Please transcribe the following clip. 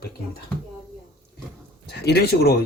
뺏깁니다. 자, 이런 식으로.